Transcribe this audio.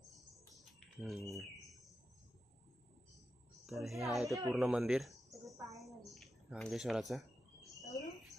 तर हे आहे ते पूर्ण मंदिर नागेश्वराचं.